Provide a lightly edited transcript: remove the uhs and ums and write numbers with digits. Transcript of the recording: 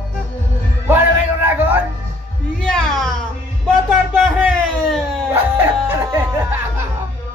Mana main Dragon? Iya, Batar Bahe.